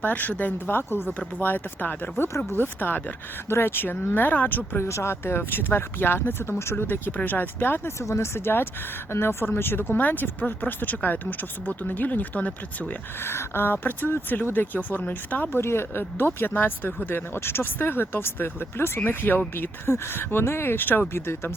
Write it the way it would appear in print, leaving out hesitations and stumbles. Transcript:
Перший день-два, коли ви прибуваєте в табір. Ви прибули в табір. До речі, не раджу приїжджати в четвер-п'ятницю, тому що люди, які приїжджають в п'ятницю, вони сидять, не оформлюючи документів, просто чекають, тому що в суботу-неділю ніхто не працює. Працюють ці люди, які оформлюють в таборі, до 15 години. От що встигли, то встигли. Плюс у них є обід. Вони ще обідають там.